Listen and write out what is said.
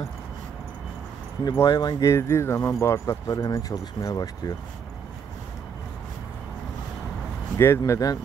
Şimdi bu hayvan gezdiği zaman bağırsakları hemen çalışmaya başlıyor. Gezmeden.